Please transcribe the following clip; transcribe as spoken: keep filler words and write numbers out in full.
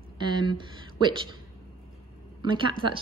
Um, which my cat's actually